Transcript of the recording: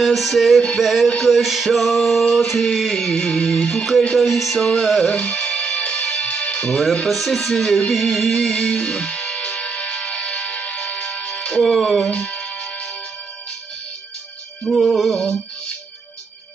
Ne sait faire que chanter pour quelqu'un qui s'en va, pour ne pas cesser de vivre. Oh, oh.